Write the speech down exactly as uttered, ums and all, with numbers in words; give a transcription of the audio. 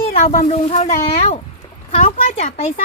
ที่เราบำรุงเขาแล้ว เขาก็จะไปส